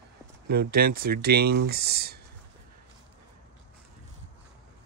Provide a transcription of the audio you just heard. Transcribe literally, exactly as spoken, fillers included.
No dents or dings.